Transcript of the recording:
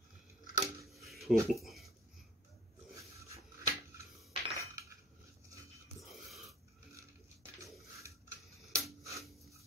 Сол.